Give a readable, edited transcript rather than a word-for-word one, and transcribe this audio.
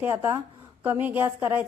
आता कमी गॅस करायचा.